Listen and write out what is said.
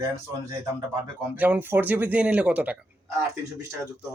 RAMs অনুযায়ী দামটা বাড়বে, কমবে। যেমন 4 জিবি দিয়ে নিলে কত টাকা? আর 320 টাকা যুক্ত।